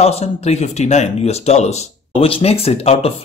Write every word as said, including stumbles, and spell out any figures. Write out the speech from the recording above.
thousand three hundred fifty-nine U S dollars, which makes it out of